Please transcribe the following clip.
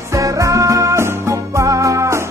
Serap ko pa.